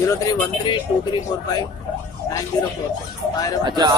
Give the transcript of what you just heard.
031323459045। अच्छा।